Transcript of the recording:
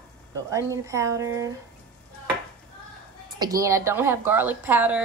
Little onion powder. Again, I don't have garlic powder.